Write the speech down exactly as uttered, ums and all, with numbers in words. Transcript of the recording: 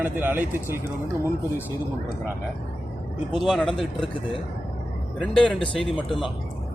அழைத்து செல்கிறோம் என்று முன்பதிவு செய்து கொண்டிருக்கிறாங்க. இது பொதுவாக நடந்துகிட்டு இருக்குது. ரெண்டே ரெண்டு செய்தி மட்டும்தான்.